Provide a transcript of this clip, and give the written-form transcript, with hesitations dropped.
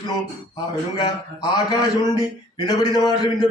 ఆ విధంగా ఆకాశం నుండి వినబడిన మాటలు.